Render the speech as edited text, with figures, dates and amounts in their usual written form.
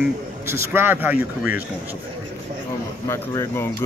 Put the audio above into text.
Describe how your career is going so far. My career going good.